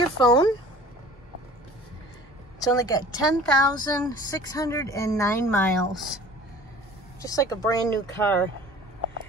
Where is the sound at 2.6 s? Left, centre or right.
Centre.